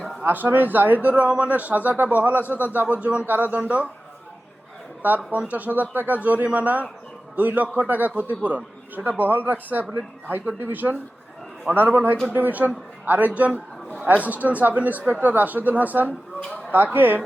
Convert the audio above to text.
আসামি জাহিদুর রহমানের সাজাটা বহাল আছে, তার যাবজ্জীবন কারাদণ্ড, তার 50,000 টাকা জরিমানা, 2 লক্ষ টাকা ক্ষতিপূরণ, সেটা বহাল রাখছে appellate high court division, honourable high court division. আরেকজন assistant sub inspector Rashedul Hasan, তাকে